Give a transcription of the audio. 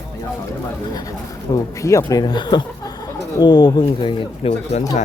โอ้เพียบเลยนะ โอ้เพิ่งเคยเห็นดูสวนไทย